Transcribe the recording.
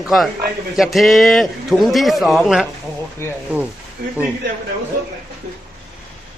ก็จะเทถุงที่สองนะฮะ